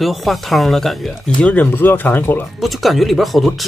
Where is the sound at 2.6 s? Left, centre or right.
Centre.